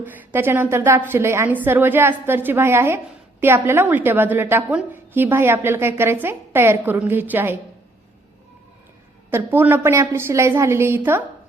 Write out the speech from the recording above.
त्याच्यानंतर दाब शिलाई आणि सर्व जे अस्तरची बाही आहे ती आपल्याला उलट्या बाजूला टाकून ही बाही आपल्याला काय करायचंय, तयार करून घ्यायची आहे. तर पूर्णपणे आपली शिलाई झालेली इथं.